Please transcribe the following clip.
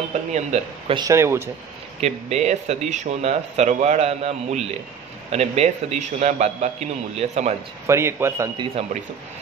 એક્ઝામ્પલની અંદર ક્વેશ્ચન એવો છે કે બે સદિશોના સરવાળાના મૂલ્ય અને બે સદિશોના બાદબાકીનું મૂલ્ય સમાન છે. ફરી એકવાર શાંતિથી સાંભળીશું.